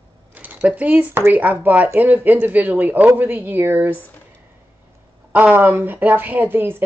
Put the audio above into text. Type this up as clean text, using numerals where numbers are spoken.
But these three I've bought individually over the years. And I've had these